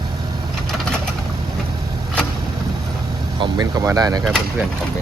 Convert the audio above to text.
คอมเมนต์เข้ามาได้นะครับเพื่อนๆคอมเมนต์